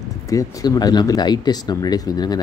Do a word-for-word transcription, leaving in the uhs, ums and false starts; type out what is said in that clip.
இருக்குது. அது மட்டும் இல்லாமல் இந்த ஐ டெஸ்ட் நான் முன்னாடியே சொல்லியிருந்தாங்க. அந்த.